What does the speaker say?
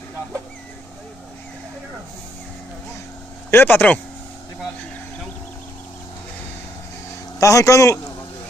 E aí, patrão? Tá arrancando.